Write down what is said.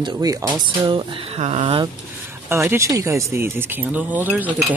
We also have, oh, I did show you guys these candle holders. Look at, they